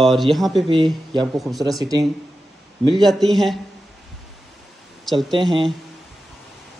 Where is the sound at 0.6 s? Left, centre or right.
Right.